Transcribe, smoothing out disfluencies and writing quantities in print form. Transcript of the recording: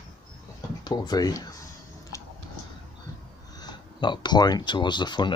Put that point towards the front